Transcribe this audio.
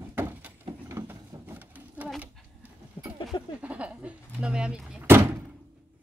Súbale. No vea mi pie.